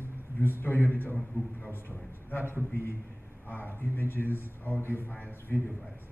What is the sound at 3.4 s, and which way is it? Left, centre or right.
A man's voice, left.